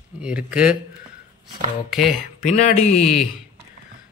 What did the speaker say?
இருக்குது. So okay, பின்னாடி.